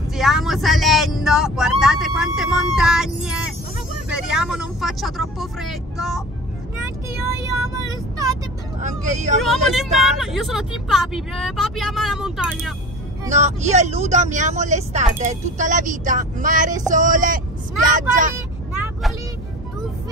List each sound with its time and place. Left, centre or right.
0.1 s vehicle: centre
1.2 s speech: centre
7.7 s speech: centre
8.8 s speech: right
9.4 s speech: centre
13.3 s speech: right